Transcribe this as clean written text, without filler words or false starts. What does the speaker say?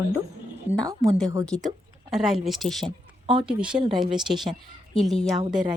ನಾವು ಮುಂದೆ ಹೋಗಿದ್ದು railway station, artificial railway station. ಇಲ್ಲಿ ಯಾವುದೇ.